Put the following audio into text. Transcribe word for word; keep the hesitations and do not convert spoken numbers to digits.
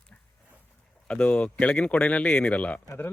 ಅದು ಕೆಳಗಿನ ಕೊಡೆನಲ್ಲಿ ಏನಿರಲ್ಲ. ಅದರಲ್ಲಿ.